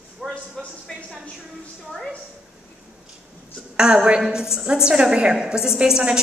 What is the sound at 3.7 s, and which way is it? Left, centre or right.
A woman's voice, centre.